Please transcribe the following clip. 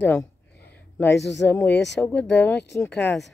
Nós usamos esse algodão aqui em casa.